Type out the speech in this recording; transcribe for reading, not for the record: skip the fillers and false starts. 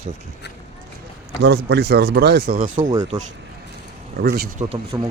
Зараз поліція розбирається, з'ясовує, тож визначить, хто там в цьому.